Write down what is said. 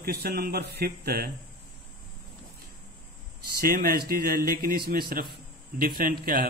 Question number fifth है, same as it is है, लेकिन इसमें सिर्फ डिफरेंट क्या है?